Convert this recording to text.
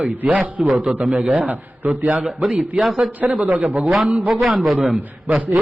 ઇતિહાસ શું હતો? તમે ગયા તો ત્યાં બધી ઇતિહાસ જ છે ને બધો, કે ભગવાન ભગવાન બધું એમ બસ.